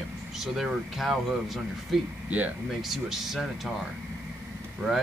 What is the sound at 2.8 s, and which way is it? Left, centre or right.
Speech, centre.